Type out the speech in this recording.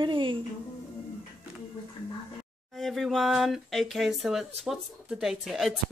Pretty. Hi everyone. Okay, so it's, what's the day today? It's